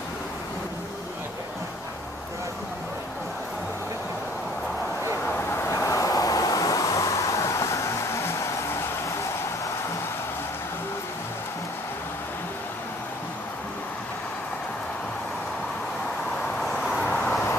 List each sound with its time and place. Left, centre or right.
5.5 s vehicle: left
16.6 s vehicle: centre
17.0 s vehicle: centre